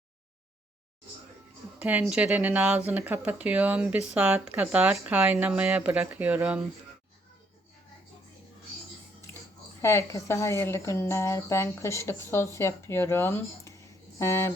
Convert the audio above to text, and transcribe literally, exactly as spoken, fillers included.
Tencerenin ağzını kapatıyorum. Bir saat kadar kaynamaya bırakıyorum. Herkese hayırlı günler. Ben kışlık sos yapıyorum. Ee,